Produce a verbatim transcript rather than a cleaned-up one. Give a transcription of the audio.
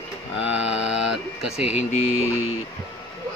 At kasi hindi.